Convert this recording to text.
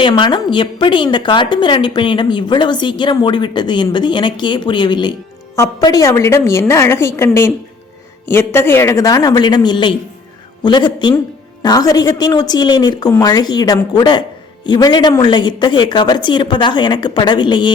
மனம் எப்படி இந்த காட்டுமிராண்டி பெண்ணிடம் இவ்வளவு சீக்கிரம் ஓடிவிட்டது என்பது எனக்கே புரியவில்லை. அப்படி அவளிடம் என்ன அழகை கண்டேன்? எத்தகைய அழகுதான் அவளிடம் இல்லை? உலகத்தின் நாகரிகத்தின் உச்சியிலே நிற்கும் அழகியிடம் கூட இவளிடம் உள்ள இத்தகைய கவர்ச்சி இருப்பதாக எனக்கு படவில்லையே.